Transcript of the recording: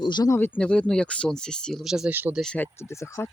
Вже навіть не видно, як сонце сіло, вже зайшло десь геть туди за хату.